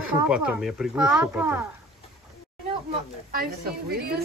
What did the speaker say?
Потом, я приглушу потом. I've seen videos.